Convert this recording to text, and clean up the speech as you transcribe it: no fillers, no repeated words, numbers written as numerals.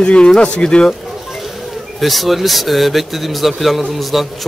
Günü nasıl gidiyor? Festivalimiz beklediğimizden, planladığımızdan çok